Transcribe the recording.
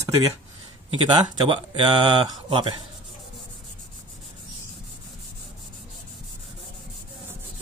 Seperti ini ya. Ini kita coba ya lap ya.